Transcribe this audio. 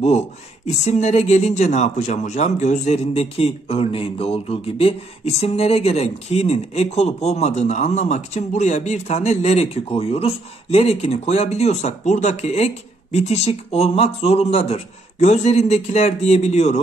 Bu. İsimlere gelince ne yapacağım hocam? Gözlerindeki örneğinde olduğu gibi isimlere gelen ki'nin ek olup olmadığını anlamak için buraya bir tane ler eki koyuyoruz. Ler ekini koyabiliyorsak buradaki ek bitişik olmak zorundadır. Gözlerindekiler diyebiliyorum.